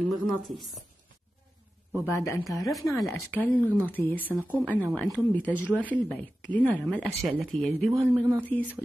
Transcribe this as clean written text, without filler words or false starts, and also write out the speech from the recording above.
المغناطيس. وبعد أن تعرفنا على أشكال المغناطيس، سنقوم أنا وأنتم بتجربة في البيت لنرى ما الأشياء التي يجذبها المغناطيس.